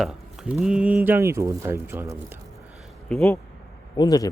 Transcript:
굉장히 좋은 다육이 중 하나입니다. 그리고 오늘의